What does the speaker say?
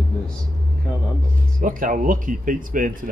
Goodness, can't handle this. Look how lucky Pete's been today.